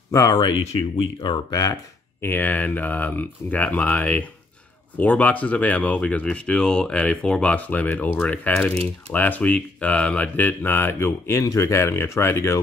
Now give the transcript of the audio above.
All right, YouTube, we are back and got my 4 boxes of ammo because we're still at a 4-box limit over at Academy. Last week, I did not go into Academy. I tried to go,